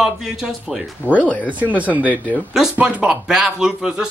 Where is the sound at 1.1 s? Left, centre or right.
Left.